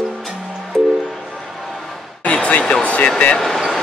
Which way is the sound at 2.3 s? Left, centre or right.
Left.